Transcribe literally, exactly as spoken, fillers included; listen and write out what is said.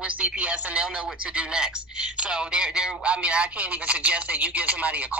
With C P S, and they'll know what to do next. So they're, they're, I mean, I can't even suggest that you give somebody a call.